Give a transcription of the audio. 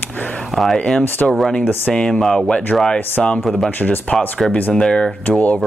I am still running the same wet-dry sump with a bunch of just pot scrubbies in there, dual over